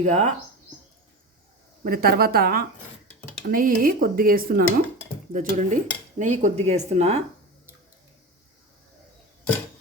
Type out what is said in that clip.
మరి తర్వాత నెయ్యి కొద్దిగా వేస్తున్నాను. ఇదో చూడండి, నెయ్యి కొద్దిగా వేస్తున్నా.